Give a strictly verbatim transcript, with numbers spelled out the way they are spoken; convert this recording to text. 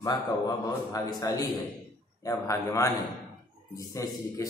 वह कौवा बहुत भाग्यशाली है या भाग्यवान है जिसने श्री कृष्ण।